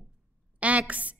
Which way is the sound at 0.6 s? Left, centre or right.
Right.